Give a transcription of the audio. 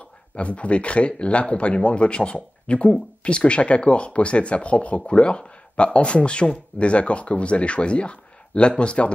vous pouvez créer l'accompagnement de votre chanson. Du coup, puisque chaque accord possède sa propre couleur, en fonction des accords que vous allez choisir, l'atmosphère de